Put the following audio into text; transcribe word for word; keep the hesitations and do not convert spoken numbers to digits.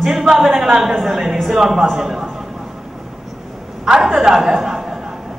ஜில்பாப் எங்களை ஆட்கள் சில சிலோன் பாசையில. அடுத்ததாக.